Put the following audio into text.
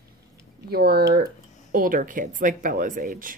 your older kids, like Bella's age.